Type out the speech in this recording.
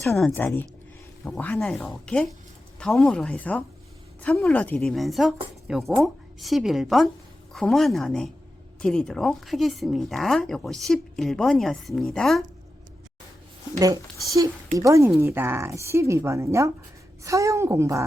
1,000원짜리 요거 하나 이렇게 덤으로 해서 선물로 드리면서 요거 11번 9만원에 드리도록 하겠습니다. 요거 11번이었습니다. 네, 12번입니다. 12번은요. 서용공방.